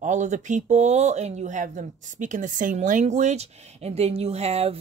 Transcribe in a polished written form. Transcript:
All of the people, and you have them speaking the same language, and then you have